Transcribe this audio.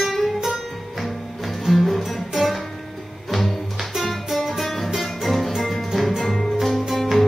(no speech)